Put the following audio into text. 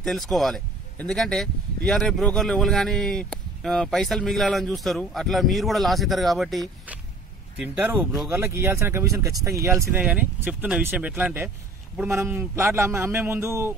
తెలుసుకోవాలి. ఎందుకంటే ఇవాళ రేపు బ్రోకర్లు ఎవరు కానీ పైసలు మిగిలాలని చూస్తారు, అట్లా మీరు కూడా లాస్ అవుతారు. కాబట్టి తింటారు, బ్రోకర్లకు ఇవ్వాల్సిన కమిషన్ ఖచ్చితంగా ఇవ్వాల్సిందే. కానీ చెప్తున్న విషయం ఎట్లా అంటే, ఇప్పుడు మనం ప్లాట్లు అమ్మే ముందు